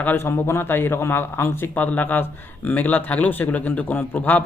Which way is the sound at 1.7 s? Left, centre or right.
Left.